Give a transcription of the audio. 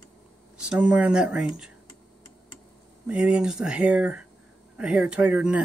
Somewhere in that range. Maybe just a hair tighter than that.